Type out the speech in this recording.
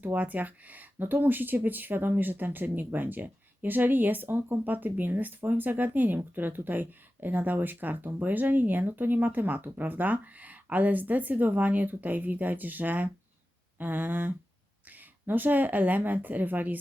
Sytuacjach, no to musicie być świadomi, że ten czynnik będzie. Jeżeli jest on kompatybilny z Twoim zagadnieniem, które tutaj nadałeś kartą, bo jeżeli nie, no to nie ma tematu, prawda? Ale zdecydowanie tutaj widać, że element rywalizacji.